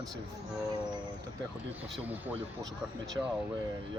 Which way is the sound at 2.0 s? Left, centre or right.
Centre.